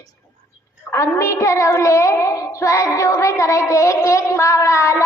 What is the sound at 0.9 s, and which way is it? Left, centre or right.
Child singing, left.